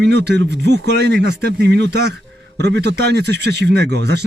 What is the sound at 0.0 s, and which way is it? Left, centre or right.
A man's voice, right.